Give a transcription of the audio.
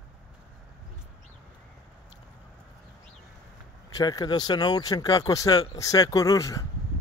Čekaj da se naučim kako se seku ruže.